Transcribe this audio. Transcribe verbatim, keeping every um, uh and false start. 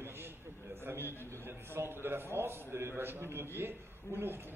Une famille qui nous vient du centre de la France, de l'élevage Coutaudier, où nous retrouvons.